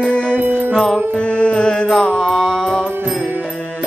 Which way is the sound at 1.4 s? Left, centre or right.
Centre.